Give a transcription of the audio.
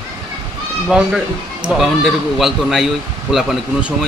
Boundary. Boundary wall তো নাই, ওই পোলাপানে কোনো সময়।